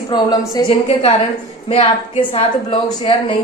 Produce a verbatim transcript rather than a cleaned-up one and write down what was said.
Problem से, जिनके कारण मैं आपके साथ ब्लॉग शेयर नहीं।